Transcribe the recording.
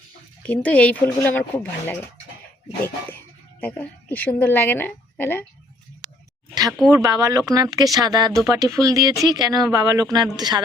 কিন্তু এই ফুলগুলো আমার খুব ভালো লাগে দেখতে। দেখো কি সুন্দর লাগে না? তাহলে ঠাকুর বাবা লোকনাথকে সাদা দোপাটি ফুল দিয়েছি। কেন বাবা লোকনাথ সাদা?